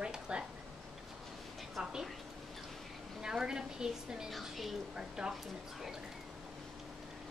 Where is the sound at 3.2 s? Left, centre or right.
Centre.